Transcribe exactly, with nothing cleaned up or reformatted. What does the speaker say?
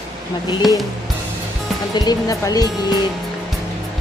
Madilim. Madilim na paligid.